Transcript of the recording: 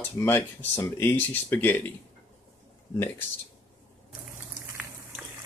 To make some easy spaghetti. Next.